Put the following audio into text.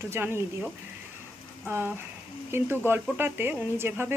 জানিয়ে দিও। কিন্তু গল্পটাতে উনি যেভাবে